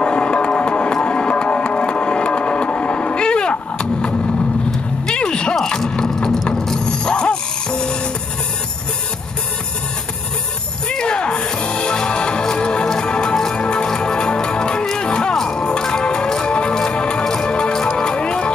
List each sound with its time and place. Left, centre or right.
0.0 s music: left
4.6 s a sound: centre
5.6 s mechanisms: centre
10.9 s music: left